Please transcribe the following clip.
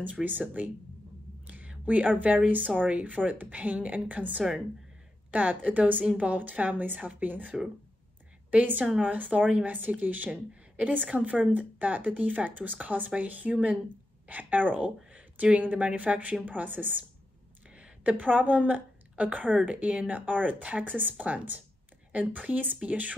Recently. We are very sorry for the pain and concern that those involved families have been through. Based on our thorough investigation, it is confirmed that the defect was caused by a human error during the manufacturing process. The problem occurred in our Texas plant, and please be assured.